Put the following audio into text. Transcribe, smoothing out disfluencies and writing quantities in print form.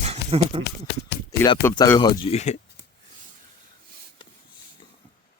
I laptop cały chodzi.